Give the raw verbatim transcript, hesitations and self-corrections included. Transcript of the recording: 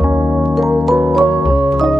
(no speech)